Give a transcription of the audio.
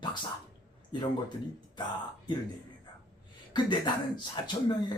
박사 이런 것들이 있다 이런 얘기입니다. 근데 나는 4,000명의.